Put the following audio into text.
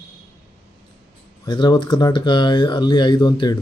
ಹೈದರಾಬಾದ್ ಕರ್ನಾಟಕ ಅಲ್ಲಿ 5 ಅಂತ ಹೇಳಿದ್ರು.